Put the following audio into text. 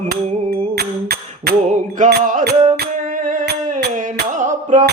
ఓంకారమే నా.